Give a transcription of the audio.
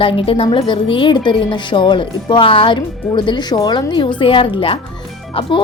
നമ്മൾ വെറുതെ എടുത്തെറിയുന്ന ഷോള്, ഇപ്പോൾ ആരും കൂടുതൽ ഷോളൊന്നും യൂസ് ചെയ്യാറില്ല. അപ്പോൾ